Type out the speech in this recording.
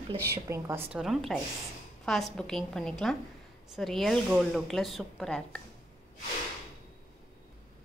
Plus shipping cost வரும் price. Fast booking பண்ணிக்கலாம். So real gold லுக்கில் சூப்பராக இருக்குது.